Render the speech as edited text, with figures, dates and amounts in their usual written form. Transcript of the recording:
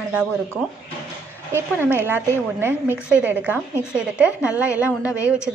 இருக்கும். இப்போ நம்ம எல்லாத்தையும் ஒன்று மிக்ஸ் செய்து எடுக்கலாம். மிக்ஸ் செய்துட்டு நல்லா எல்லாம் ஒன்று வேக வச்சு.